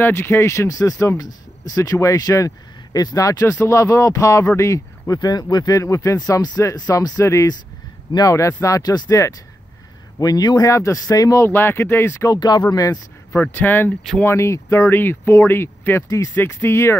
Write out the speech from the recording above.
Education system situation. It's not just the level of poverty within some cities. No, that's not just it. When you have the same old lackadaisical governments for 10, 20, 30, 40, 50, 60 years.